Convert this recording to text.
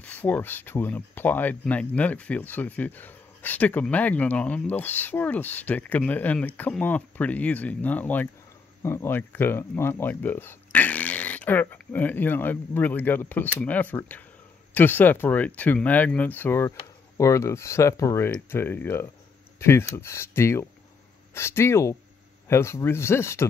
Force to an applied magnetic field. So if you stick a magnet on them, they'll sort of stick, and they come off pretty easy. Not like this. You know, I've really got to put some effort to separate two magnets or to separate a piece of steel. Steel has resistance.